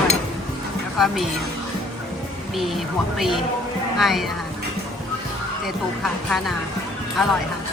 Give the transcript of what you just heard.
แล้วก็มีหัวปลีให้นะคะ เจตุค่ะคานา อร่อยค่ะ